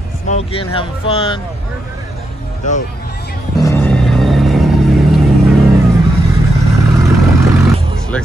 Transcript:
Smoking, having fun. Dope.